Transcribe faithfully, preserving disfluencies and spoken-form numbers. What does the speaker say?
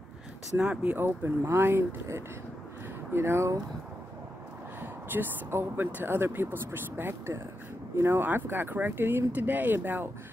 To not be open-minded, you know, just open to other people's perspective. You know, I've got corrected even today about